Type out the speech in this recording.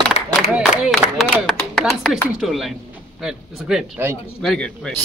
Hey, transfixing storyline. Right, it's great. Thank you. Very good. Very.